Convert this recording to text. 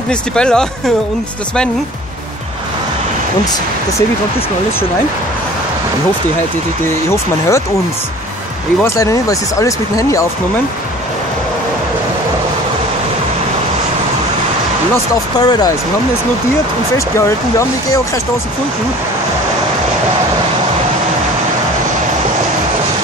Ist die Bella und der Sven. Und der Sebi tragt das noch alles schön ein. Ich hoffe, man hört uns. Ich weiß leider nicht, weil es ist alles mit dem Handy aufgenommen. Lost of Paradise. Wir haben das notiert und festgehalten. Wir haben die Geocache-Dose gefunden.